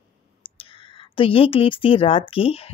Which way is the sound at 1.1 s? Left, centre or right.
Left.